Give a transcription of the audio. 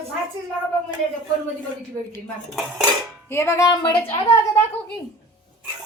भात शिजला का बघ म्हणजे फोन मध्ये बघितली बघितली मागं. हे बघा आंबाड्याचे, अगं अगं दाखव की.